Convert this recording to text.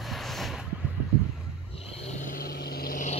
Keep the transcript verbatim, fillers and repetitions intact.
(no speech)